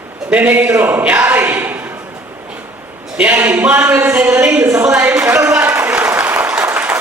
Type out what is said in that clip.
நினைக்கிறோம். யாரை? தியாகி இமானுவேல் சேகரனை இந்த சமுதாயம் கடவுளாக நினைக்கிறோம்.